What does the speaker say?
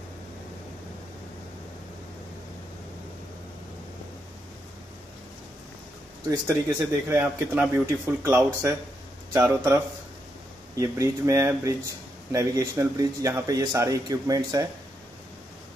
तो इस तरीके से देख रहे हैं आप कितना ब्यूटीफुल क्लाउड्स है चारों तरफ। ये ब्रिज में है, bridge, navigational bridge, यहाँ पे ये सारे इक्विपमेंट्स है।